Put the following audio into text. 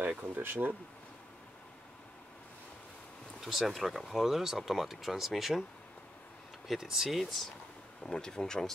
Air conditioning, two central cup holders, automatic transmission, heated seats, a multifunction